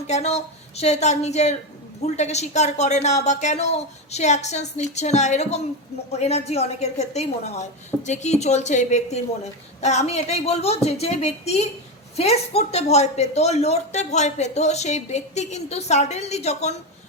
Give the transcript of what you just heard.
কেন সে তার নিজের ভুলটাকে স্বীকার করে না বা কেন সে অ্যাকশনস নিচ্ছে না, এরকম এনার্জি অনেকের ক্ষেত্রেই মনে হয় যে কি চলছে এই ব্যক্তির মনে। তাই আমি এটাই বলবো যে যে ব্যক্তি ফেস করতে ভয় পেত, লড়তে ভয় পেত, সেই ব্যক্তি কিন্তু সাডেনলি যখন